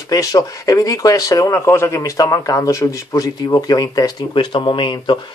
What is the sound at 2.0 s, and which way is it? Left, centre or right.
Speech, left.